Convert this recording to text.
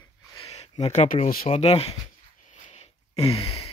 Накапливалась вода.